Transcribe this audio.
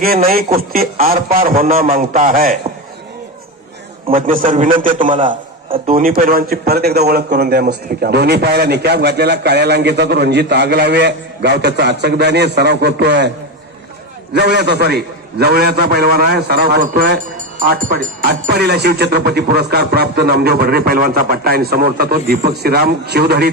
नई कुस्ती आर पार होना मागता है. मधने सर, विनंती आहे तुम्हाला, दोन्ही पैलवानची परत एकदा ओळख करून द्या मस्तपैकी आम्हाला. दोन्ही पायाला निकॅप घातलेला काळ्या लांगेचा तो रणजित आगलावे, गाव त्याचा अचकदाने, सराव करतोय. जवळ्याचा, सॉरी, जवळ्याचा पैलवान आहे, सराव करतोय. आटपाडी. आटपाडीला शिवछत्रपती पुरस्कार प्राप्त नामदेव भडरे पैलवानचा पट्टा आणि समोरचा तो दीपक श्रीराम शिवधडी.